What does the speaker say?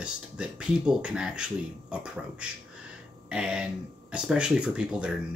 That people can actually approach, and especially for people that are